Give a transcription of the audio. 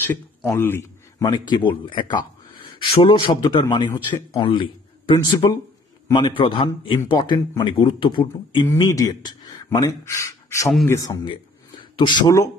Only মানে কেবল, একা। Solo শব্দটার মানে হচ্ছে অনলি। প্রিন্সিপাল মানে প্রধান, ইম্পর্টেন্ট মানে গুরুত্বপূর্ণ, ইমিডিয়েট মানে সঙ্গে সঙ্গে। তো সোলো।